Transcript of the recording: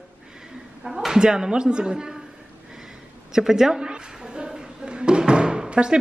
Диану можно забыть? Че, пойдем? Пошли.